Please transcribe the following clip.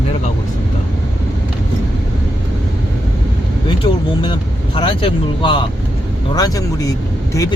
내려가고 있습니다. 왼쪽으로 보면 파란색 물과 노란색 물이 대비.